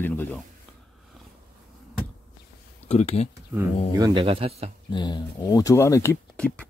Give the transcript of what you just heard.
거죠. 그렇게? 오. 이건 내가 샀어. 네. 오, 저거 안에